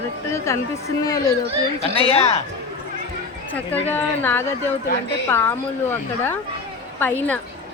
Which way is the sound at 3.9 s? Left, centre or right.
Centre.